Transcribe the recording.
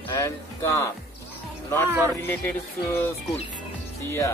And calm. Not for related school. Yeah.